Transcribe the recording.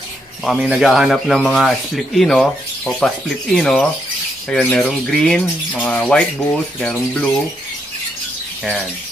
Baka may naghahanap ng mga split ino o pa-split ino. Ayun, merong green, mga white bulls, merong blue. Ayan.